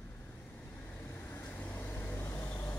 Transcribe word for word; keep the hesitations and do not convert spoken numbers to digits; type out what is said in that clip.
(no speech)